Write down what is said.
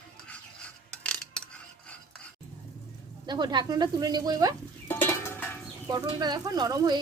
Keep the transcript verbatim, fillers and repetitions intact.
দেখো ঢাকনাটা তুলে নেবো এবার। পটলটা দেখো নরম হয়ে।